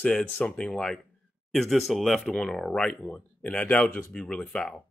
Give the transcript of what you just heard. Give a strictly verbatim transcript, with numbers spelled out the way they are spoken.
Said something like, is this a left one or a right one? And that, that would just be really foul.